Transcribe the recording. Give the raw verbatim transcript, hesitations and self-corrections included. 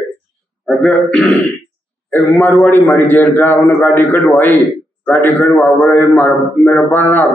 एक मारवाड़ी मारी जेल था, उन्हें गाड़ी कटवाई, गाड़ी कटवा बोले मेरा बारना।